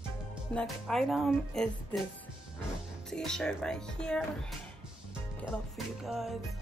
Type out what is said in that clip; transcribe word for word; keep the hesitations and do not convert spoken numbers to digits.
Next item is this t-shirt right here. Get up for you guys.